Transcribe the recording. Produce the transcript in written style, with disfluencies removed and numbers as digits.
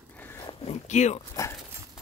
Thank you.